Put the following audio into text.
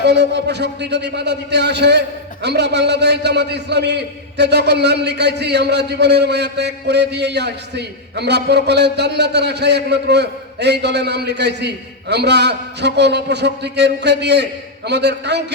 কোন অপশক্তি যদি বাধা দিতে আসে, আমরা বাংলাদেশ জামাত ইসলামীতে যখন নাম লিখাইছি, আমরা জীবনের মায়া ত্যাগ করে দিয়েই আসছি। আমরা পরকালের জান্নাতের আশায় একমাত্র এই দলে নাম লিখাইছি। আমরা সকল অপশক্তিকে রুখে দিয়ে আমাদের কাঙ্ক্ষিত।